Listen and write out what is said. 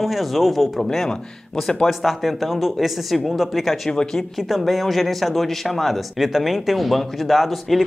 Resolva o problema, você pode estar tentando esse segundo aplicativo aqui, que também é um gerenciador de chamadas. Ele também tem um banco de dados e ele